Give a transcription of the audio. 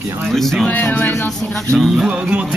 Hein. Ouais, non, c'est grave. Le niveau a augmenté.